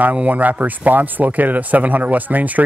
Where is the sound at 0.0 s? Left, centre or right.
Right.